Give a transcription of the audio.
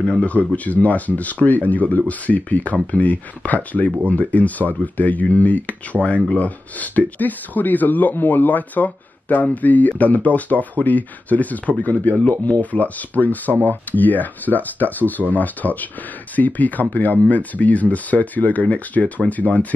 On the hood, which is nice and discreet, and you've got the little CP Company patch label on the inside with their unique triangular stitch. This hoodie is a lot more lighter than the Belstaff hoodie, so this is probably going to be a lot more for like spring, summer. Yeah, so that's also a nice touch. CP Company are meant to be using the Certi logo next year, 2019.